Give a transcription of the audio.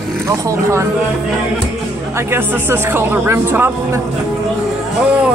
Oh, hold on. I guess this is called a rim top. Oh,